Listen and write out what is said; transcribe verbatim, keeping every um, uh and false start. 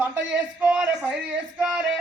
పంట చేసుకోవాలి, పైరు చేసుకోవాలి.